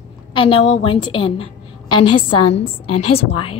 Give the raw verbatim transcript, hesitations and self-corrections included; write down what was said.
And Noah went in, and his sons, and his wife,